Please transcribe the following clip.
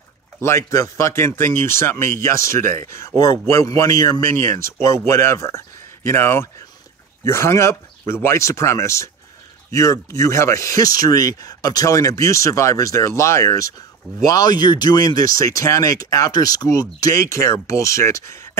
Like the fucking thing you sent me yesterday, or one of your minions, or whatever. You know, you're hung up with white supremacists. You have a history of telling abuse survivors they're liars while you're doing this satanic after-school daycare bullshit.